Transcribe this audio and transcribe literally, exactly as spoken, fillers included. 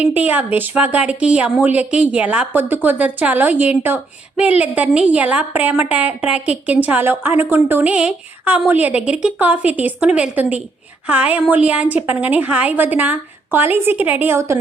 ఏంటి ఆ విశ్వగాడికి అమూల్యకి ఎలా పొద్దు కుదర్చాలో ఏంటో, వీళ్ళిద్దరినీ ఎలా ప్రేమ ట్రాక్ ఎక్కించాలో అనుకుంటూనే అమూల్య దగ్గరికి కాఫీ తీసుకుని వెళ్తుంది. హాయ్ అమూల్య అని చెప్పాను కానీ, హాయ్ వదిన, కాలేజీకి రెడీ అవుతున్నా.